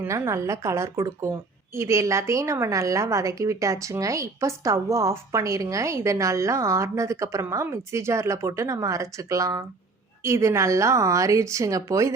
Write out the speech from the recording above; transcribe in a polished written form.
நல்லா கலர் கொடுக்கும். இது எல்லாத்தையும் நம்ம நல்லா வதக்கி விட்டாச்சுங்க. இப்போ ஸ்டவ்வை ஆஃப் பண்ணிடுங்க. இதை நல்லா ஆறுனதுக்கப்புறமா மிக்சி ஜாரில் போட்டு நம்ம அரைச்சிக்கலாம். இது நல்லா ஆறிடுச்சுங்க. போய்.